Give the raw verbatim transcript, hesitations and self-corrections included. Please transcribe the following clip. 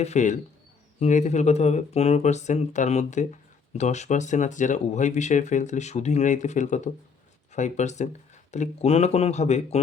Fail, ইংরাজিতে fail কত হবে? পনেরো পার্সেন্ট। তার মধ্যে দশ পার্সেন্ট আছে যারা উভয় বিষয়ে ফেল, তাহলে শুধু ইংরাজিতে ফেল কত? Five percent. তাহলে কোনো না কোনোভাবে কোনো।